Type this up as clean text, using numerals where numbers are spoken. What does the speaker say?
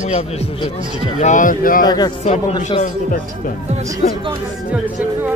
Ujawniać, że dzieciaki. Tak jak sobie pomyślałem, to tak ten.